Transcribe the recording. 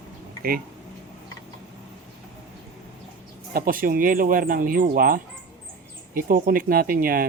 Okay. Tapos yung yellow wire ng Lihua, i-connect natin yan.